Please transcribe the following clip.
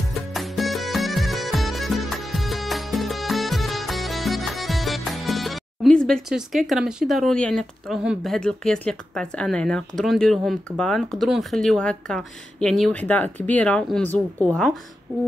بالنسبة للتشيز كيك راه ماشي ضروري يعني نقطعوهم بهذا القياس اللي قطعت أنا، يعني نقدروا نديروهم كبار، نقدروا نخليو هكا يعني وحده كبيرة ونزوقوها.